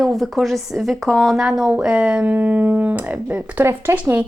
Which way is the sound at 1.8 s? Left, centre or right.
Centre.